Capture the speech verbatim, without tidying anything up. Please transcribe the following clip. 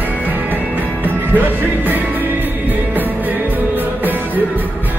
Country Q B in the middle of the city.